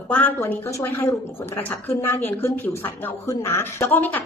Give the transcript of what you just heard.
กว้างตัวนี้ก็ช่วยให้รูขุมขนกระชับขึ้นหน้าเนียนขึ้นผิวใสเงาขึ้นนะ แล้วก็ไม่กัด